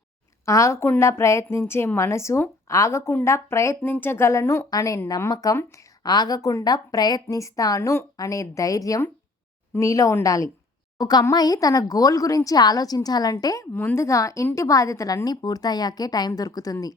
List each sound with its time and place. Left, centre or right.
0.4 s a woman's voice: left
3.8 s a woman's voice: left
7.3 s a woman's voice: left
13.7 s speech: left
14.0 s speech: left